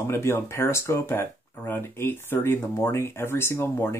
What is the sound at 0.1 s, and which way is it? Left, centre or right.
Speech, left.